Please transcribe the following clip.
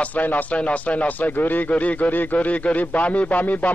नास्राय नास्राय नास्राय नास्राय गोरि गोरि गोरि गोरि गोरि बामि बामि बामि।